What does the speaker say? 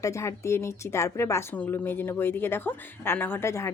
ঝাড় দিয়ে নিচ্ছি, তারপরে বাসনগুলো মেজে নেবো। এইদিকে দেখো রান্নাঘরটা ঝাড়।